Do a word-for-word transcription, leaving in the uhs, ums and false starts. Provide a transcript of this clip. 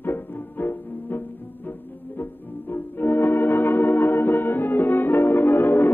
(no speech)